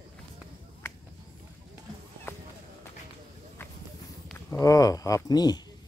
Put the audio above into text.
ও আপনি?